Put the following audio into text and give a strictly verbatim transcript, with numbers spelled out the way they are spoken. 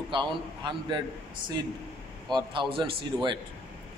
Count hundred seed or thousand seed weight.